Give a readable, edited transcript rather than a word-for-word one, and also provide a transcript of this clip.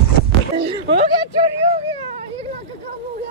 हो गया, चोरी हो गया, 1 लाख का काम हो गया।